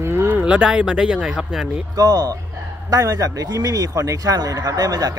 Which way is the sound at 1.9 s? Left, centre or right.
Right.